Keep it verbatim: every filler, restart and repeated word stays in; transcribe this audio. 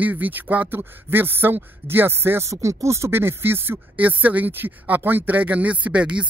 mil e vinte e quatro, versão de acesso com custo-benefício excelente, a qual entrega nesse belíssimo